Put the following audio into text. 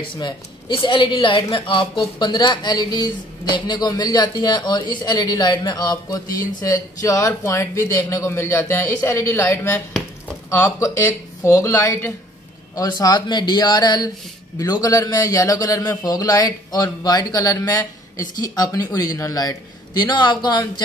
में इस LED light में आपको 15 LEDs देखने को मिल जाती है और इस LED light में आपको 3 से 4 पॉइंट भी देखने को मिल जाते हैं। इस LED light में आपको एक फॉग लाइट और साथ में DRL blue colour में, येलो कलर में फॉग लाइट और वाइट कलर में इसकी अपनी ओरिजिनल लाइट, तीनों आपको हम।